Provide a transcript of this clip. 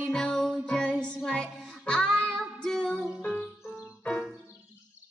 Know just what I'll do.